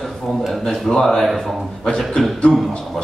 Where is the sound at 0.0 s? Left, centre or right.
Centre.